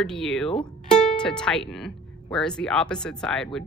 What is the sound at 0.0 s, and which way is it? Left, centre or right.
Speech, centre.